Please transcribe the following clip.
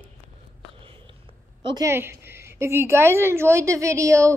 Okay, if you guys enjoyed the video,